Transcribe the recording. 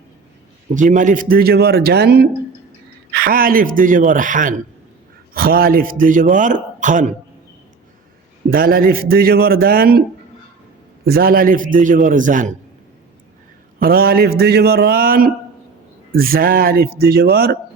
Gym আলিফ দুই জবর জান, হা আলিফ দুই জবর হান, খ আলিফ দুই জবর খন, দাল আলিফ দুই জবর দান, জাল আলিফ দুই জবর জান, র আলিফ দুই জবর রান, জা আলিফ দুই জবর।